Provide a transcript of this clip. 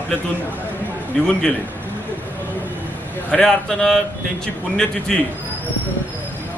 आपल्यातून निघून गेले. खऱ्या अर्थानं त्यांची पुण्यतिथी.